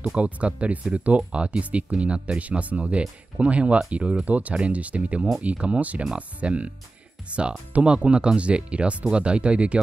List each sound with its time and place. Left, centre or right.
0.2 s speech: right